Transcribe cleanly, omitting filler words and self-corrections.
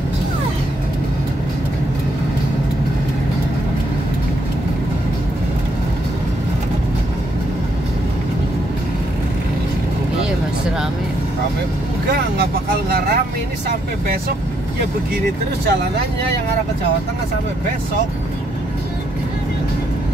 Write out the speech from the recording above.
Iya, masih rame. Rame? Enggak bakal nggak rame ini sampai besok. Ya begini terus jalanannya yang arah ke Jawa Tengah sampai besok.